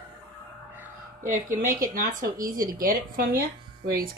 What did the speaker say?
Yeah, if you make it not so easy to get it from you, where he's